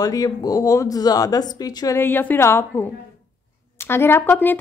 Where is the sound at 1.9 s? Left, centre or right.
Left.